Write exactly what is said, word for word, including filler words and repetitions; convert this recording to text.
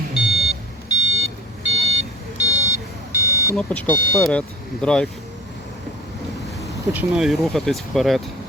Кнопочка вперед, драйв. Починаю рухатись вперед.